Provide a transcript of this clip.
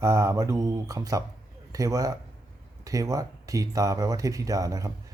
มาดูคำศัพท์เทว เทวทีตาแปลว่าเทพธิดานะครับ